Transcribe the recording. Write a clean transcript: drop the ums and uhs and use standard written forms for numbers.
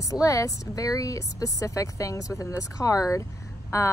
List, very specific things within this card.